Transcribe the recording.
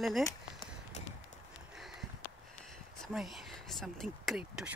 Something great to show.